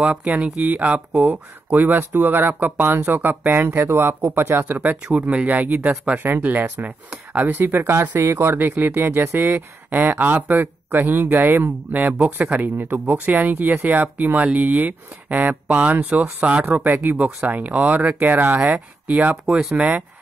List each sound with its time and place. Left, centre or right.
0.0 s speech: centre
7.8 s speech: right
19.4 s speech: centre
19.7 s speech: centre